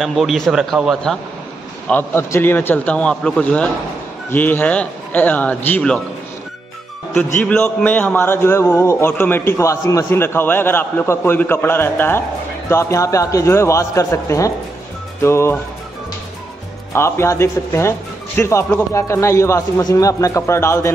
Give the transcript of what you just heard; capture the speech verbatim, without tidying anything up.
Board ये सब रखा हुआ था। अब अब चलिए मैं चलता हूँ आप लोग को जो है ये है जी ब्लॉक। तो जी ब्लॉक में हमारा जो है वो automatic washing machine रखा हुआ है। अगर आप लोग का कोई भी कपड़ा रहता है तो आप यहाँ पे आके जो है वॉश कर सकते हैं। तो आप यहाँ देख सकते हैं, सिर्फ आप लोग को क्या करना है, ये वॉशिंग मशीन में अपना कपड़ा डाल देना।